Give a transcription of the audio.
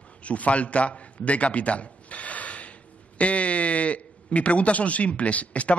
Su falta de capital. Mis preguntas son simples. ¿Estaba